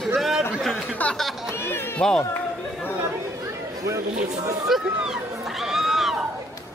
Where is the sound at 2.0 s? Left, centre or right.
Centre.